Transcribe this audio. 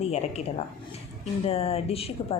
இறக்கிடலாம். இந்த டிஷ்ஷுக்கு.